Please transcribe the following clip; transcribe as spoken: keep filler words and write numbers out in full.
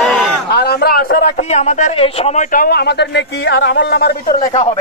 আর আমরা আশা রাখি আমাদের এই সময়টাও আমাদের নেকি আর আমলনামার ভিতর লেখা হবে।